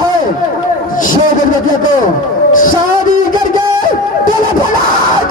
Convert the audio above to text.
है। गजबतिया को शादी करके।